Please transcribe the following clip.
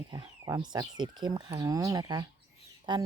ค่ะ ความศักดิ์สิทธิ์เข้มขลังนะคะ ท่าน